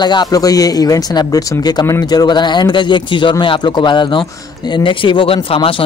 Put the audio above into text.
लगा आप लोग को ये events and update सुन के कमेंट में जरूर बताना। एंड गाइस एक चीज़ और मैं आप लोग को बता दूँ, नेक्स्ट ईवोगन फार्मास।